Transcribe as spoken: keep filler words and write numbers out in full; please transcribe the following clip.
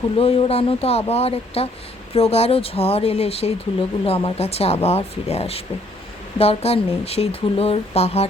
ধুলোয় ওড়ানো তো আবার একটা প্রগাঢ় ঝড় এলে সেই ধুলোগুলো আমার কাছে আবার ফিরে আসবে। দরকার নেই সেই ধুলোর পাহাড়।